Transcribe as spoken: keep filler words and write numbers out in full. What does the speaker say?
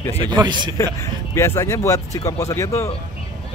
Biasanya. Biasanya buat si komposernya tuh.